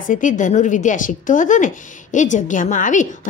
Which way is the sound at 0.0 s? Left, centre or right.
Left.